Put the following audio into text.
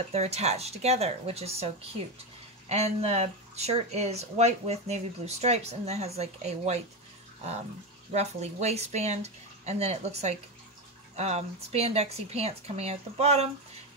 They're attached together, which is so cute. And the shirt is white with navy blue stripes, and that has like a white ruffly waistband, and then it looks like spandexy pants coming out the bottom.